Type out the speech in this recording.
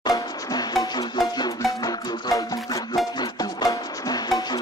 Squeeze the trigger, kill these niggas, how you video click you. Squeeze the trigger.